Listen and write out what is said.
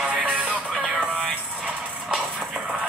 Open your eyes. Open your eyes.